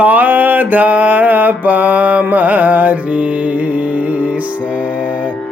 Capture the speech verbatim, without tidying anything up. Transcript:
ധ പ മ രി സ.